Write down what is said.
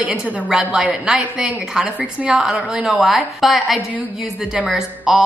Into the red light at night thing. It kind of freaks me out. I don't really know why, but I do use the dimmers all